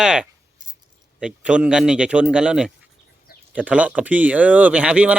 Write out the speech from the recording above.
จะชนกันนี่ จะชนกันแล้วนี่ จะทะเลาะกับพี่ เออ ไปหาพี่มา